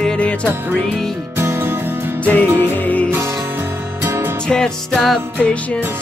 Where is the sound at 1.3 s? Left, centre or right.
Right.